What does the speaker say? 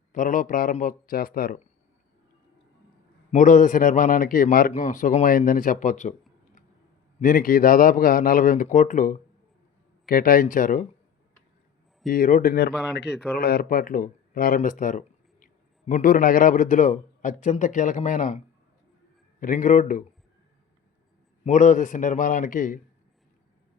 త్వరలో ప్రారంభం చేస్తారు. మూడో దశ నిర్మాణానికి మార్గం సుగమమైందని చెప్పొచ్చు. దీనికి దాదాపుగా 48 కోట్లు కేటాయించారు. ఈ రోడ్డు నిర్మాణానికి త్వరలో ఏర్పాట్లు ప్రారంభిస్తారు. గుంటూరు నగరాభివృద్ధిలో అత్యంత కీలకమైన రింగ్ రోడ్డు మూడవ దశ నిర్మాణానికి.